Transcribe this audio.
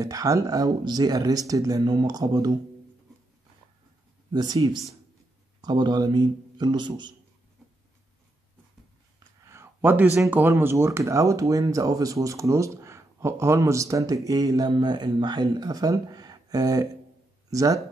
اتحل، أو they arrested لأن هم قبضوا the thieves، قبضوا على مين؟ اللصوص. What do you think Holmes worked out when the office was closed? هولمز استنتج إيه لما المحل قفل؟ That.